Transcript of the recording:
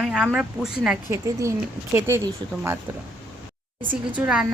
আমরা পুষি না, খেতে দিই শুধুমাত্র। বেশি কিছু রান্না।